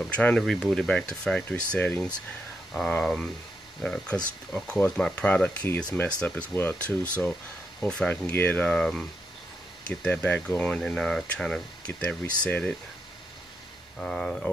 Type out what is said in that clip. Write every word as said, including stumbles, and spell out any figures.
I'm trying to reboot it back to factory settings, um, because uh, of course my product key is messed up as well too. So hopefully I can get um, get that back going and uh, trying to get that reset it. Uh,